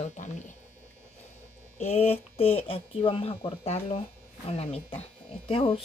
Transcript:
También. Este aquí vamos a cortarlo a la mitad. Este es